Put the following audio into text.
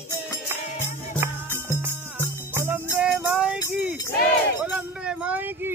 बोल अम्बे माई की, बोल अम्बे माई की।